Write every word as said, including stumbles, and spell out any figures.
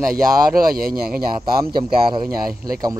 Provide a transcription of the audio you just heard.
Này giá rất là nhẹ nhàng cả nhà, tám trăm k thôi cả nhà, lấy công.